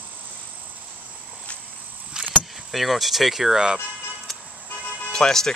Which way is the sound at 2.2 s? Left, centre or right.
Centre.